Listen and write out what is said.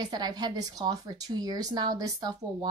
I said, I've had this cloth for 2 years now. This stuff will